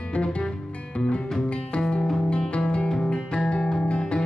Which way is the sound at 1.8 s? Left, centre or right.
Left.